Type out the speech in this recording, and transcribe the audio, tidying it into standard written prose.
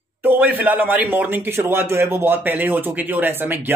तो वही फिलहाल हमारी मॉर्निंग की शुरुआत जो है वो बहुत पहले ही हो चुकी थी और ऐसे में।